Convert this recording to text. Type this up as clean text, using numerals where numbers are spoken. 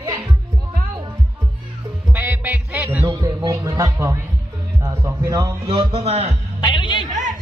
เปเปเทศ เป็นลูกเตะมุมนะครับของ สองพี่น้องโยนเข้ามา เตะแล้วยิง